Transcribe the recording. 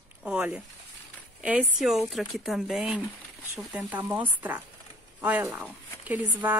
Olha, esse outro aqui também, deixa eu tentar mostrar. Olha lá, ó, aqueles vasos.